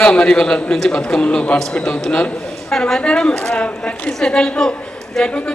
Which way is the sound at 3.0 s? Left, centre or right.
Centre.